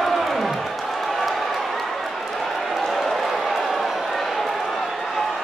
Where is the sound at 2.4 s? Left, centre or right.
Centre.